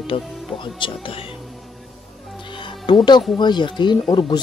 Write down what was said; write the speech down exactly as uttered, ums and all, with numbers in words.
तक पहुंच जाता है। टूटा हुआ यकीन और।